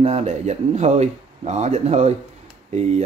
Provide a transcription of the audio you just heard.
để dẫn hơi. Đó, dẫn hơi thì.